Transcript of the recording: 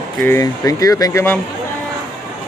Okay, thank you, ma'am.